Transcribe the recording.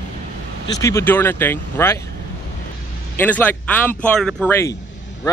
Just people doing their thing, right? And it's like I'm part of the parade.